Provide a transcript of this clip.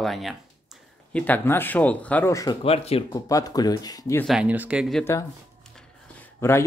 Алания. Итак, нашел хорошую квартирку под ключ, дизайнерская где-то, в районе.